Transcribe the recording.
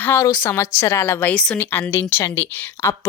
16 సంవత్సరాల వయసుని అందించండి. అప్పుడు.